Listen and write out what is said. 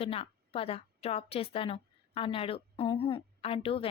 పద డ్రాప్ చేస్తాను అన్నాడు. ఊహు అంటూ.